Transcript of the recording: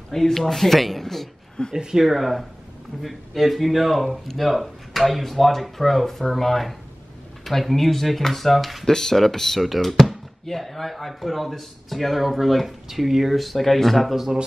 I use Logic. Fans. If you know, you know. I use Logic Pro for my music and stuff. This setup is so dope. Yeah, and I put all this together over like 2 years. I used to have those little